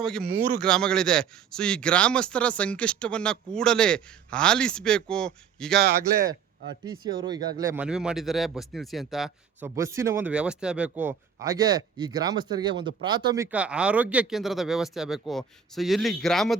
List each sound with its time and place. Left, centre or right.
0.0 s a man's voice: centre
5.8 s speech: right
6.8 s speech: centre
7.8 s a man's voice: centre